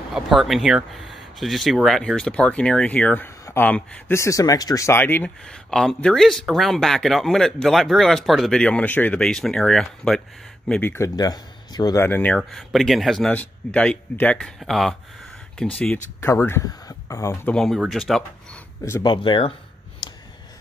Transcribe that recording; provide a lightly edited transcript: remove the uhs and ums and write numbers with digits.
Apartment here. So as you see, we're at here's the parking area here. This is some extra siding. There is around back, and I'm gonna, the very last part of the video, I'm gonna show you the basement area, but maybe you could throw that in there. But again, has a nice deck. You can see it's covered. The one we were just up is above there.